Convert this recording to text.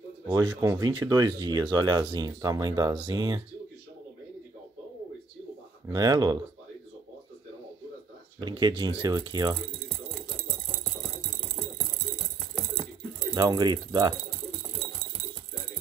Hoje com 22 dias, olha a asinha, o tamanho da asinha. Né, Lola? Brinquedinho seu aqui, ó. Dá um grito, dá.